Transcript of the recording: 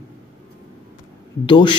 দোষ।